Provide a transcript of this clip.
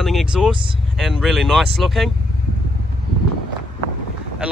Exhaust and really nice looking.